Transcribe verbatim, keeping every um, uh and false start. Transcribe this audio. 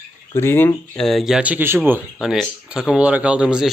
Gri'nin e, gerçek eşi bu. Hani takım olarak aldığımız eş.